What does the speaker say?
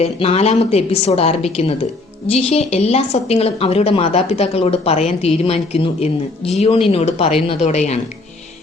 നാലാമത്തെ എപ്പിസോഡ് ആരംഭിക്കുന്നത് ജിഹെ എല്ലാ സത്യങ്ങളും അവരുടെ മാതാപിതാക്കളോട് പറയാൻ തീരുമാനിക്കുന്നു എന്ന് ജിയോണിനോട് പറയുന്നതോടെയാണ്.